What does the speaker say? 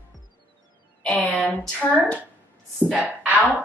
And turn, step out.